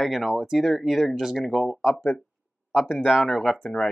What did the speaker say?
It's either just going to go up and down or left and right.